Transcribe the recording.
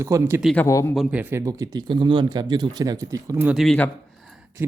ทุกคนกิติครับผมบนเพจ Facebook กิติคนคำนวณกับ YouTube Channel กิติคนคำนวณทีวีครับ คลิป